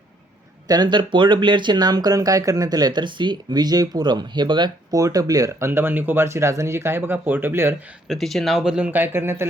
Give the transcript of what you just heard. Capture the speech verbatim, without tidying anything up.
त्यानंतर पोर्ट ब्लेअरचे नामकरण काय करण्यात आले आहे? तर सी विजयपुरम. हे बघा, पोर्ट ब्लेअर, अंदमान निकोबारची राजधानी जी काय आहे बघा पोर्ट ब्लेअर, तर तिचे नाव बदलून काय करण्यात आले?